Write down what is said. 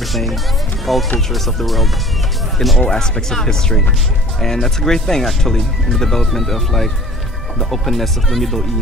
Everything, all cultures of the world, in all aspects of history. And that's a great thing actually in the development of like the openness of the Middle East.